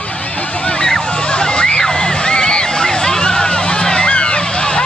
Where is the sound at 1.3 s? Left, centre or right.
Centre.